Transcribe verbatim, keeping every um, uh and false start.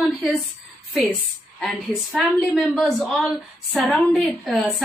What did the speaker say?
On his face, and his family members all surrounded uh,